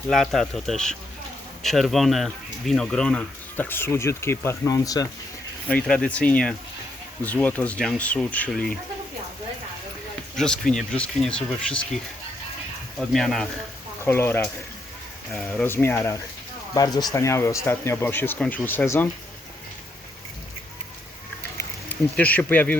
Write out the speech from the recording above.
Lata to też czerwone winogrona, tak słodziutkie i pachnące. No i tradycyjnie złoto z Jiangsu, czyli brzoskwinie. Brzoskwinie są we wszystkich odmianach, kolorach, rozmiarach. Bardzo staniały ostatnio, bo się skończył sezon. I też się pojawiły.